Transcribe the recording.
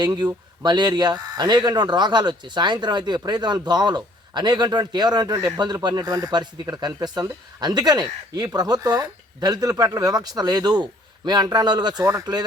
Dengue, malaria అనేకటువంటి రోగాలు వచ్చి సాయంత్రం అయితే విపరీతమైన దోమలు, అనేకటువంటి తీవ్రమైనటువంటి ఇబ్బందులు పడినటువంటి పరిస్థితి ఇక్కడ కనిపిస్తుంది. అందుకని ఈ ప్రభుత్వం దళితుల పట్ల వివక్షత లేదు, మేము అంటరానోళ్ళుగా చూడట్లేదు.